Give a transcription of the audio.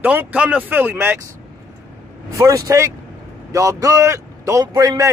Don't come to Philly, Max. First Take, y'all good. Don't bring Max.